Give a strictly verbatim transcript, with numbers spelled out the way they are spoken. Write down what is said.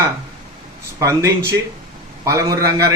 స్పందించి పాలమూరు రంగారెడ్డి.